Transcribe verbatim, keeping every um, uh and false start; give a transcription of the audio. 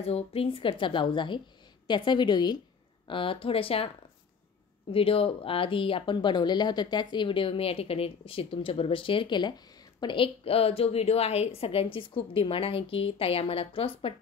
जो prince कटचा blouse आहे त्याचा व्हिडिओ येईल. थोड्याशा व्हिडिओ आधी आपण बनवलेल्या होत्या, त्याच व्हिडिओ मी या ठिकाणी शे तुमच्याबरोबर शेअर केला आहे. पण एक जो व्हिडिओ आहे, सगळ्यांचीच खूप डिमांड आहे की ताई आम्हाला क्रॉस पट्टी.